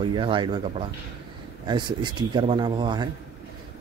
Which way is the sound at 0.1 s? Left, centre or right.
Centre.